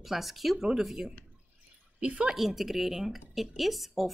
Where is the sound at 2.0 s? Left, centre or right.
Right.